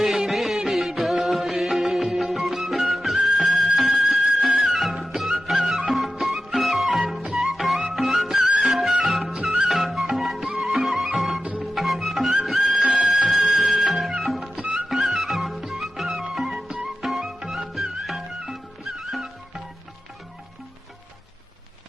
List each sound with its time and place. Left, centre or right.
0.0 s music: centre
16.6 s music: centre
17.0 s music: centre